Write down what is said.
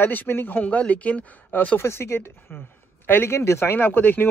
Stylish भी नहीं कहूँगा लेकिन sophisticate elegant design आपको देखने को।